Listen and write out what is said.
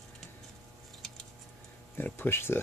Got to push the